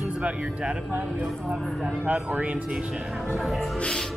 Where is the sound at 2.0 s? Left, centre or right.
Right.